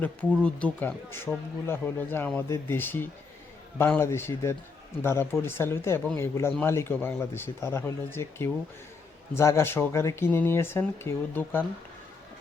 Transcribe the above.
পুরো দোকান সবগুলা হলো যে আমাদের দেশি বাংলাদেশিদের দ্বারা পরিচালিত এবং এগুলার মালিকও বাংলাদেশি। তারা হলো যে কেউ জায়গা সহকারে কিনে নিয়েছেন, কেউ দোকান।